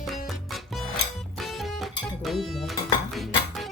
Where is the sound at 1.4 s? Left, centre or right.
Centre.